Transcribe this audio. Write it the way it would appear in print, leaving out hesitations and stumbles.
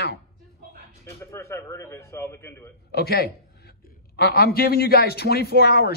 This is the first I've heard of it, so I'll look into it. Okay. I'm giving you guys 24 hours.